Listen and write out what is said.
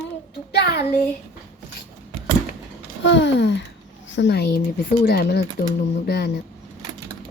ทุกด้านเลย เฮ้ยสไนมันไปสู้ได้ไหมเราโดนลุมทุกด้านเนี่ย